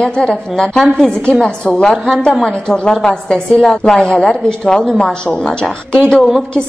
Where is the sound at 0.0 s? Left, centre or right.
Centre.